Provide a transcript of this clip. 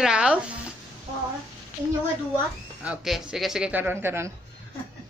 Ralph? Oo. Inyo nga duwa. Okay, sige, sige, karon, karon.